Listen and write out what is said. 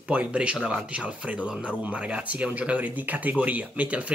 Poi il Brescia davanti c'è Alfredo Donnarumma, ragazzi, che è un giocatore di categoria. Metti Alfredo